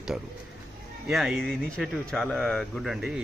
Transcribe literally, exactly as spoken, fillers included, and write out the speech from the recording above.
Yeah, ఇది initiative చాలా good అండి.